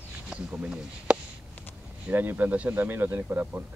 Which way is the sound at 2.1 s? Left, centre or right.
Right.